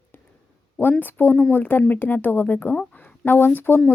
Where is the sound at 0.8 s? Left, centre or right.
Left.